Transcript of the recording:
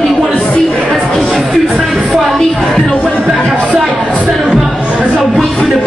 Wanna see, had to kiss you a few times before I leave. Then I went back outside, stand about as I wait for the.